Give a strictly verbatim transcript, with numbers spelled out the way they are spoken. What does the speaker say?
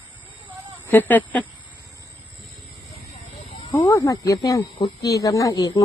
โอ้ยมาเก็บเนี่ยกุจีกับนางเอก